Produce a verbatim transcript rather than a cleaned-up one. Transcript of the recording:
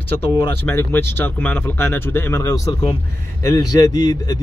التطورات. ما عليكم غير تشتركوا معنا في القناة ودائما غيوصلكم الجديد.